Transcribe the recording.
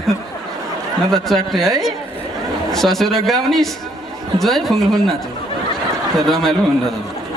न त च्याट्टै है ससुरो गाउनिस ज्वाइँ फुङफुङ नाच्यो, रमाइलो हुन्छ त।